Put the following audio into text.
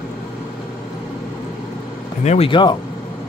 And there we go.